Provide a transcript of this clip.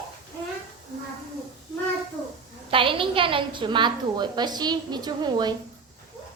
તારી નહીં ક્યાં અંશુ? માથું હોય, પછી બીજું શું હોય?